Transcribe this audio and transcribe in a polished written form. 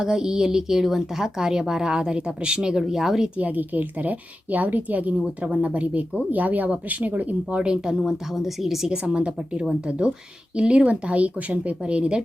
ಇಯಲ್ಲಿ ಕೇಳುವಂತಹ ಕಾರ್ಯಭಾರ ಆಧಾರಿತ ಪ್ರಶ್ನೆಗಳು ಯಾವ ರೀತಿಯಾಗಿ ಕೇಳ್ತಾರೆ, ಯಾವ ರೀತಿಯಾಗಿ ನೀವು ಉತ್ತರವನ್ನು ಬರಿಬೇಕು, ಯಾವ ಯಾವ ಪ್ರಶ್ನೆಗಳು ಇಂಪಾರ್ಟೆಂಟ್ ಅನ್ನುವಂತಹ ಒಂದು ಸೀರೀಸಿಗೆ ಸಂಬಂಧಪಟ್ಟಿರುವಂಥದ್ದು. ಇಲ್ಲಿರುವಂತಹ ಈ ಕ್ವಶನ್ ಪೇಪರ್ ಏನಿದೆ.